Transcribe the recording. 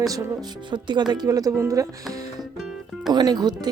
সত্যি কথা কী বলো তো বন্ধুরা, ওখানে ঘুরতে।